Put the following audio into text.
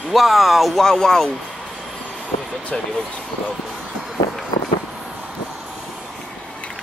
Wauw, wauw, wauw. Dat zijn die hoogste gebouwen.